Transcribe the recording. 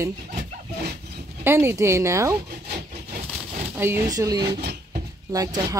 Any day now. I usually like to